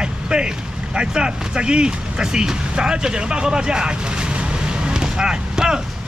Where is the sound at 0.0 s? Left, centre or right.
Centre.